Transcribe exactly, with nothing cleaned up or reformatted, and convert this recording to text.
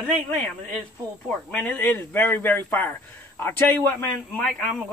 It ain't lamb, it's pulled pork. Man, it, it is very, very fire. I'll tell you what, man, Mike, I'm